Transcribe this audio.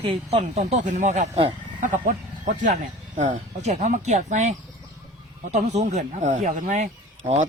ที่ต้นโตขึ้นบ่ครับ เออ เขาก็ปลดเชือกเนี่ย เออ เอาเชือกเขามาเกี่ยวไหม พอต้นมันสูงขึ้นเขาก็เกี่ยวขึ้นไหม อ๋อ